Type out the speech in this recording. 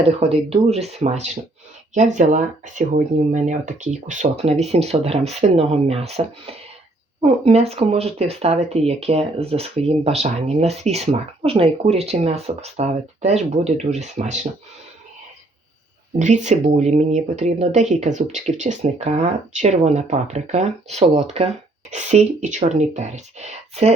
Виходить дуже смачно. Я взяла сьогодні у мене отакий кусок на 800 грам свиного м'яса. Ну, м'яско можете вставити яке за своїм бажанням, на свій смак. Можна і куряче м'ясо поставити, теж буде дуже смачно. Дві цибулі мені потрібно, декілька зубчиків чесника, червона паприка, солодка, сіль і чорний перець. Це